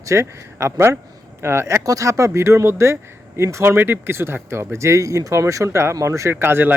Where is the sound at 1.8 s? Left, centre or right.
Right.